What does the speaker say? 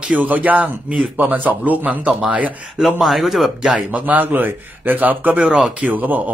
คิวเขาย่างมีอยู่ประมาณ2ลูกมั้งต่อไม้อะแล้วไม้ก็จะแบบใหญ่มากๆเลยนะครับก็ไปรอคิวเขาบอก